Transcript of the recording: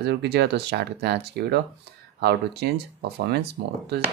जरूर कीजिएगा। तो स्टार्ट करते हैं आज की video, how to change performance mode. तो।